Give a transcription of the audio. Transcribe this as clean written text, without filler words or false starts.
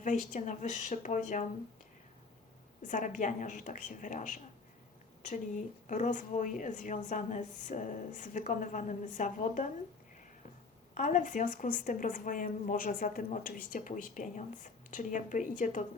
Wejście na wyższy poziom zarabiania, że tak się wyrażę. Czyli rozwój związany z wykonywanym zawodem, ale w związku z tym rozwojem może za tym oczywiście pójść pieniądz. Czyli jakby idzie to.